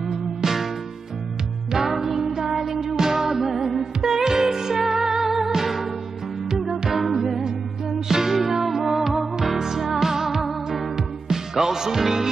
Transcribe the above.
老鹰带领着我们飞翔，更高更远，更需要梦想。告诉你。